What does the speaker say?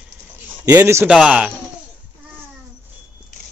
ఏం తీసుకుంటావా?